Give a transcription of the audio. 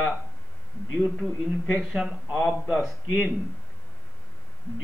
Due to infection of the skin.